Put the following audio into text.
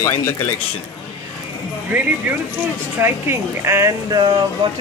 Find the collection. Really beautiful, striking, and what